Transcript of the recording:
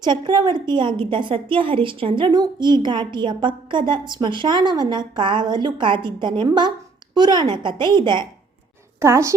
ಚಕ್ರವರ್ತಿಯಾಗಿದ್ದ ಸತ್ಯ ಹರಿಶ್ಚಂದ್ರನು ಈ ಘಾಟಿಯ ಪಕ್ಕದ ಸ್ಮಶಾನವನ್ನು ಕಾವಲು ಕಾದಿದ್ದನೆಂಬ ಪುರಾಣ ಕಥೆ ಇದೆ. ಕಾಶಿ.